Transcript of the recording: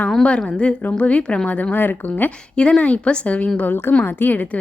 சாம்பார் வந்து ரொம்பவே பிரமாதமாக இருக்குங்க. இதை நான் இப்போ சர்விங் பவுலுக்கு மாற்றி எடுத்து.